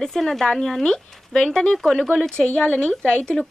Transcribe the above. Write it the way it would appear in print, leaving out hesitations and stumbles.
తడిసిన ధాన్యాన్ని వెంటనే కొనుగోలు చేయాలని రైతులు.